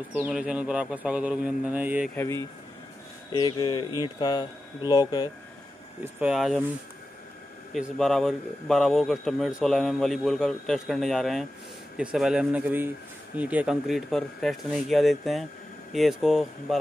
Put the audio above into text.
दोस्तों, मेरे चैनल पर आपका स्वागत और अभिनंदन है। ये एक हैवी एक ईंट का ब्लॉक है। इस पर आज हम इस 12 bore custom made 16 mm वाली बॉल का टेस्ट करने जा रहे हैं। इससे पहले हमने कभी ईंट या कंक्रीट पर टेस्ट नहीं किया। देखते हैं ये इसको।